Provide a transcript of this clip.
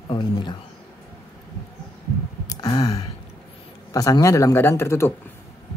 Oh, ini loh. Ah, pasangnya dalam keadaan tertutup.